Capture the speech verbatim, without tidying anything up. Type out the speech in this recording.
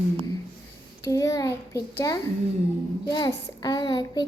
Do you like pizza? 음. Yes, I like pizza.